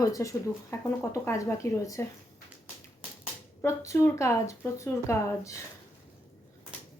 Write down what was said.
হয়েছে শুধু, এখনো কত কাজ বাকি রয়েছে, প্রচুর কাজ, প্রচুর কাজ।